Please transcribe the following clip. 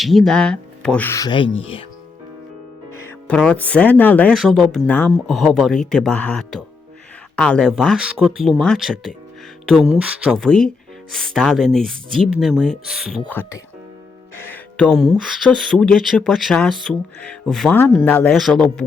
Причина пожжение. Про це належало б нам говорити багато, але важко тлумачити, тому що ви стали нездібними слухати. Тому що, судячи по часу, вам належало б.